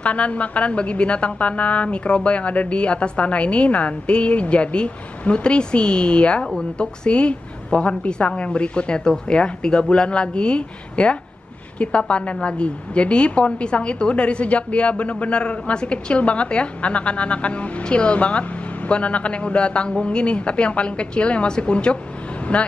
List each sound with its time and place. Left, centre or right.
0.0 s a woman's voice: left